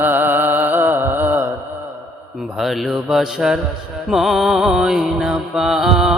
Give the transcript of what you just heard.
ভালোবাসার ময়না।